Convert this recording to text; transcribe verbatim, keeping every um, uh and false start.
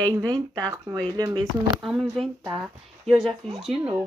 Inventar com ele, eu mesmo amo inventar. E eu já fiz de novo.